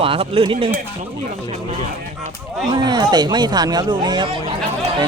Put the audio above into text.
วาครับลื่นนิดนึง แม่เตะไม่ทันครับลูกนี้ครับ